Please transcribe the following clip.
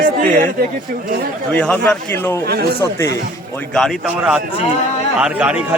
2000 kilo উঁচুতে ওই গাড়িতে আমরা আছি, আর গাড়ি খালি।